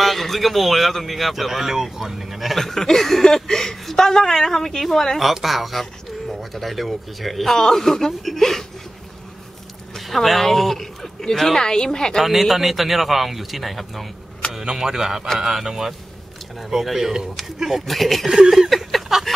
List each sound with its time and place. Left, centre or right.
0.0 s speech: centre
2.6 s speech: centre
5.2 s speech: centre
7.5 s speech: centre
9.9 s speech: centre
11.6 s speech: left
12.2 s speech: centre
14.5 s speech: centre
16.7 s speech: centre
17.8 s speech: centre
18.7 s a sound: centre
19.1 s a sound: centre